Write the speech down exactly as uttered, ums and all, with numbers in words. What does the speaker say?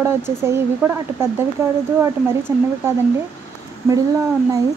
కూడా వచ్చేసాయి. ఇవి కూడా అటు పెద్దవి కాదు, అటు మరీ చిన్నవి కాదండి, మిడిల్లో ఉన్నాయి.